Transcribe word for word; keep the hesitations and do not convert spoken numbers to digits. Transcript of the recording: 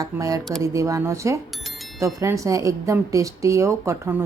શાકમાં એડ કરી દેવાનો છે. તો ફ્રેન્ડ્સ, એકદમ ટેસ્ટી એવું કઠોળનું.